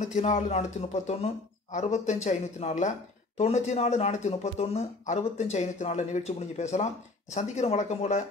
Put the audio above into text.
94 431 65 504 94 431 65 504 நிகழ்ச்சி முடிஞ்சு பேசலாம். சந்திக்கிற வழக்கம் போல.